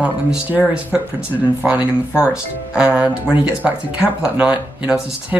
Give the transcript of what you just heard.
About the mysterious footprints he'd been finding in the forest. And when he gets back to camp that night, he notices Tim.